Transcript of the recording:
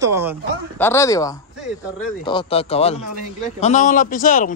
¿Está ready, va? Sí, está ready. Todo está cabal. ¿Dónde anda un lapicero?